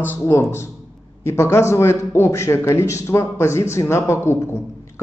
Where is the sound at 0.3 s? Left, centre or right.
Left.